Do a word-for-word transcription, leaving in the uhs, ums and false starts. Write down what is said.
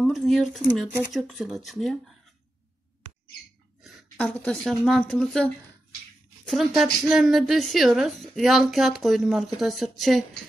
Hamur yırtılmıyor da çok güzel açılıyor. Arkadaşlar mantımızı fırın tepsilerine döşüyoruz. Yağlı kağıt koydum arkadaşlar. Şey,